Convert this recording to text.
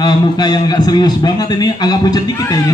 Muka yang agak serius banget ini, agak pucat dikit kayaknya.